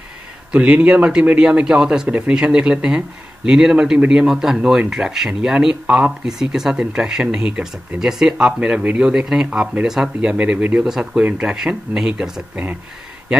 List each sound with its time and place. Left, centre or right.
0.5 s speech: right
6.2 s speech: centre
8.4 s speech: right
9.1 s speech: centre
10.3 s speech: right
10.9 s speech: centre